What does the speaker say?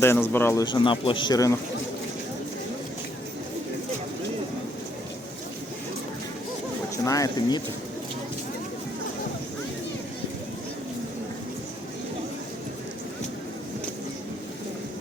Де назбирали вже на площі ринок. Починає темніти.